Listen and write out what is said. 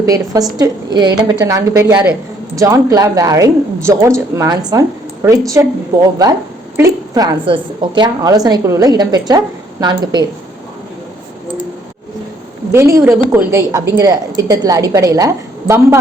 பேர் ஃபர்ஸ்ட் இடம்பெற்ற 4 பேர் யாரு? John Clavering, George Manson, Richard Powell, Philip Francis. Okay, ஆலோசனை குழுவில் இடம்பெற்ற 4 பேர். வெளியுறவு கொள்கை அப்படிங்கிற திட்டத்தில் அடிப்படையில்.